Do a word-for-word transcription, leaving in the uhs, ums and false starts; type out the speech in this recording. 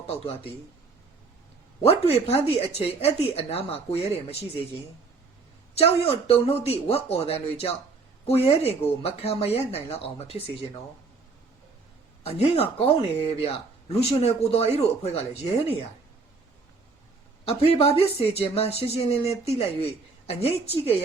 ပေါက်သွားသည်။ဝက်တွေဖမ်းသည့်အချိန်အဲ့ဒီအနားမှာကိုရဲတင်မရှိစေခြင်းကြောက်ရွံ့တုန်လှုပ်သည့်ဝက်အော်သံတွေကြောင့်ကိုရဲတင်ကိုမခံမရက်နိုင်လောက်အောင်မဖြစ်စေခြင်းတော့အငိမ့်ကကောင်းတယ်ဗျလူရှင်တွေကိုတော်အေးတို့အဖွဲ့ကလည်းရဲနေရတယ်အဖေဘာဖြစ်စေခြင်းမှရှင်းရှင်းလင်းလင်းသိလိုက်၍အငိမ့်ကြည့်ကြ။